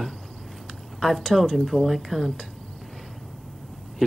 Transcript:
I've told him, Paul, I can't.